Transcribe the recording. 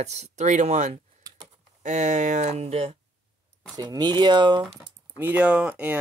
That's 3-1. And let's see, Meteo, and.